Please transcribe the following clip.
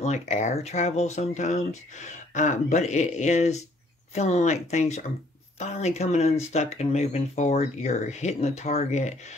Like air travel sometimes, but it is feeling like things are finally coming unstuck and moving forward. You're hitting the target.